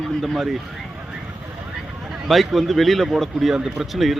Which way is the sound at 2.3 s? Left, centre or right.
Centre.